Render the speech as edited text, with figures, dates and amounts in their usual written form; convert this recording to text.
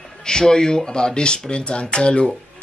Show you about this printer and tell you.